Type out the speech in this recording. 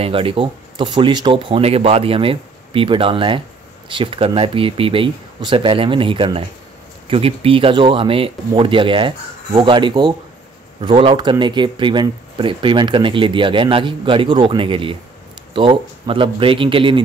हैं गाड़ी को, तो फुली स्टॉप होने के बाद ही हमें पी पे डालना है, शिफ्ट करना है पी पे ही, उससे पहले हमें नहीं करना है, क्योंकि पी का जो हमें मोड दिया गया है वो गाड़ी को रोल आउट करने के प्रिवेंट करने के लिए दिया गया है, ना कि गाड़ी को रोकने के लिए। तो मतलब ब्रेकिंग के लिए नहीं।